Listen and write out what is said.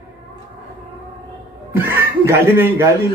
गाली नहीं, गाली।